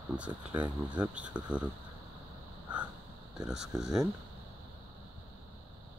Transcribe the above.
Sonst erkläre ich mich selbst für verrückt. Habt ihr das gesehen?